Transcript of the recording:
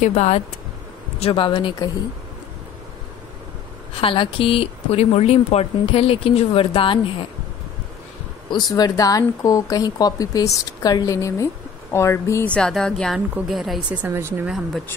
के बाद जो बाबा ने कही, हालांकि पूरी मुरली इम्पोर्टेंट है, लेकिन जो वरदान है उस वरदान को कहीं कॉपी पेस्ट कर लेने में और भी ज़्यादा ज्ञान को गहराई से समझने में हम बच्चों।